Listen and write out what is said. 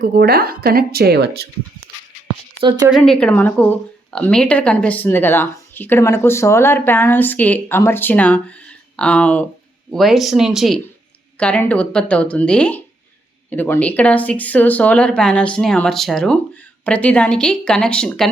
కూడా కనెక్ట్ చేయవచ్చు. సో చూడండి, ఇక్కడ మనకు మీటర్ కనిపిస్తుంది కదా. ఇక్కడ మనకు సోలార్ ప్యానల్స్కి అమర్చిన వైర్స్ నుంచి కరెంటు ఉత్పత్తి అవుతుంది. ఇదిగోండి, ఇక్కడ 6 సోలార్ ప్యానల్స్ని అమర్చారు. ప్రతిదానికి కనెక్షన్.